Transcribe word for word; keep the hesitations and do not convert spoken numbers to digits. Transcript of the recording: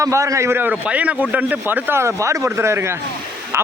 பாருங்க, இவர் அவர் பையனை கூட்டு வந்துட்டு படுத்தா அதை பாடுபடுத்துறாருங்க.